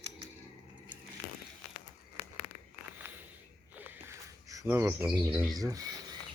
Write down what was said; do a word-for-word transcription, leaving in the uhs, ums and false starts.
Şuna bakalım biraz da.